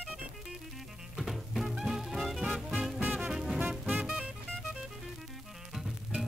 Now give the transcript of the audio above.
(no speech)